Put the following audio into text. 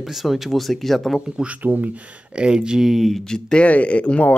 Principalmente você que já estava com costume de ter uma hora.